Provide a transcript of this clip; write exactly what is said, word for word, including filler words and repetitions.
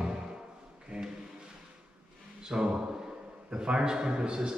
Okay. So the fire sprinkler system.